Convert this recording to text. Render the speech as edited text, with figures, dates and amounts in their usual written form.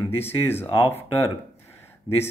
This is after. This